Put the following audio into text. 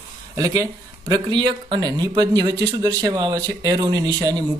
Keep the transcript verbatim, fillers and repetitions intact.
એટલે કે પ્રક્રિયક અને નિપજની વચ્ચે શું દર્શાવવામાં આવે છે? એરોની નિશાની.